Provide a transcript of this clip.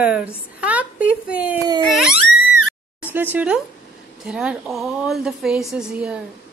Happy face. లో చూడు, there are all the faces here.